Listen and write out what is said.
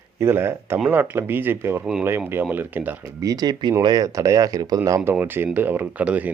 இதில் தமிழ்நாட்டில் பிஜேபி அவர்கள் நுழைய முடியாமல் இருக்கின்றார்கள். பிஜேபி நுழைய தடையாக இருப்பது நாம் தமிழர் கட்சி என்று அவர்கள் கருதுகின்றனர்.